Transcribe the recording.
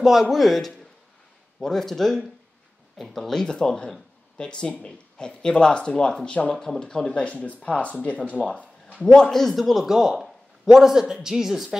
My word, what do we have to do? And believeth on him that sent me hath everlasting life, and shall not come into condemnation, but is passed from death unto life. What is the will of God? What is it that Jesus